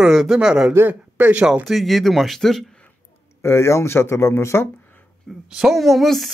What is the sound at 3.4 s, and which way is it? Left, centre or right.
Speech, left.